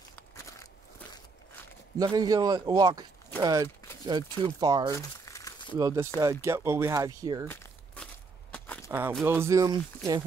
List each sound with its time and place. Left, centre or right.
0.1 s biting: centre
2.0 s speech: centre
4.9 s crumpling: centre
5.8 s speech: centre
7.4 s a sound: centre
9.2 s speech: centre